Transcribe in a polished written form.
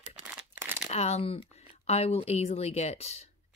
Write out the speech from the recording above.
I will easily get